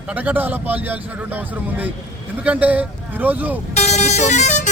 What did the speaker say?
కటకటాల పాలు చేయాల్సినటువంటి అవసరం ఉంది. ఎందుకంటే ఈరోజు ప్రభుత్వం